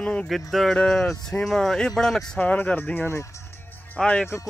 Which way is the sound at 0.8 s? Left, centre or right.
Centre.